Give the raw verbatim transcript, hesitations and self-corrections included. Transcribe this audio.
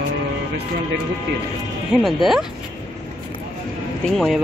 Restaurant එකකුත් තියෙනවා. එහෙමද? ඉතින් ඔය.